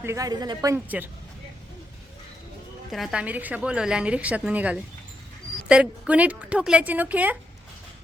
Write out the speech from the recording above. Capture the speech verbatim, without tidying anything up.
आपली गाडी झाली पंक्चर. तर आता आम्ही रिक्षा बोलवली आणि रिक्षातनं निघाले. तर कुणी ठोकल्याची नुखेर.